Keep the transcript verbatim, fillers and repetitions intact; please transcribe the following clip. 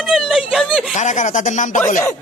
কারা কারা, তাদের নামটা বলে।